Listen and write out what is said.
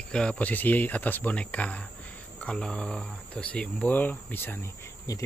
Ke posisi atas boneka. Kalau tuh si Embul bisa nih. Jadi